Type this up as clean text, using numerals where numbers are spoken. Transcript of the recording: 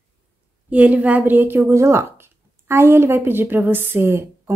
E ele vai abrir aqui o Good Lock. Aí ele vai pedir para você